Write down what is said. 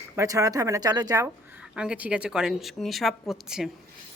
বা ছড়াতে হবে না, চলো যাও। আমাকে ঠিক আছে করেন, উনি সব করছে।